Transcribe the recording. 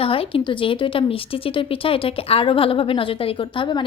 হয়, কিন্তু যেহেতু এটা মিষ্টি চিতই পিঠা, এটাকে আরও ভালোভাবে নজরদারি করতে হবে। মানে।